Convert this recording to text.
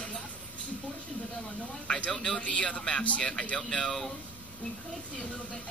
I don't know the maps yet. I don't know.